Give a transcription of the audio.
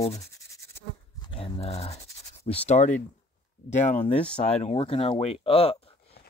And we started down on this side and working our way up.